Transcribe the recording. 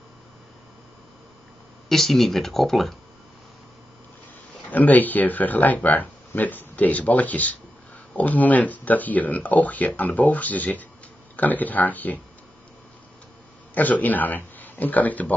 Is die niet meer te koppelen. Een beetje vergelijkbaar met deze balletjes. Op het moment dat hier een oogje aan de bovenste zit, kan ik het haartje er zo in hangen en kan ik de bal.